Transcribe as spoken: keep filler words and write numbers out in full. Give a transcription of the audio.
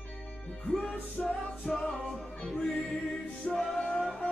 We grew so tall, reached so.